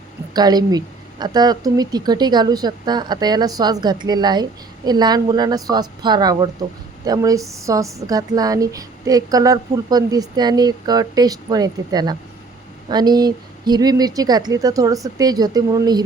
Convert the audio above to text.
काळे मीठ. आता तुम्ही तिखटही घालू शकता. आता याला सॉस घातलेला आहे. हे लहान मुलांना सॉस फार आवडतो, त्यामुळे सॉस घातला आणि ते कलरफुल पण दिसते आणि एक टेस्ट पण येते त्याला. आणि हिरवी मिरची घातली तर थोडंसं तेज होते म्हणून.